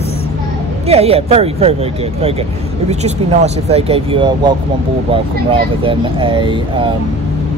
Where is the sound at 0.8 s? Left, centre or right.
Centre.